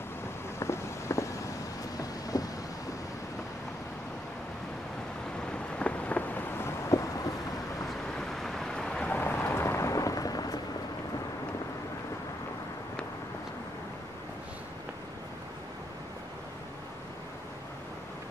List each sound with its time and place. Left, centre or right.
0.6 s vehicle: left
2.0 s vehicle: left
5.8 s a sound: left
6.6 s vehicle: left
8.2 s vehicle: centre
9.1 s thunder: left